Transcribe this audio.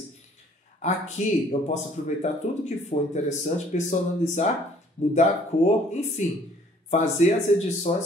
Aqui eu posso aproveitar tudo que for interessante, personalizar, mudar a cor, enfim, fazer as edições.